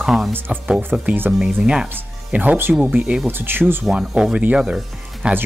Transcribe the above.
Cons of both of these amazing apps, in hopes you will be able to choose one over the other as